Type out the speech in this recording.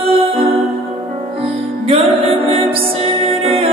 Gönlüm hep seni.